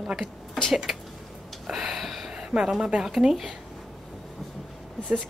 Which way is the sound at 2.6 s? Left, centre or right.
Centre.